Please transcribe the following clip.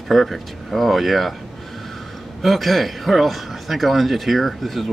Perfect. Oh yeah. Okay, well, I think I'll end it here. This is